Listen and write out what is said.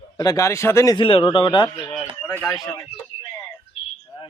এটা গাড়ির সাথে নিছিল রোটাভেটার? গাড়ির সাথে।